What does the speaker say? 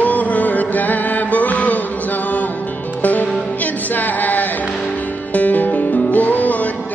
Her diamonds on inside.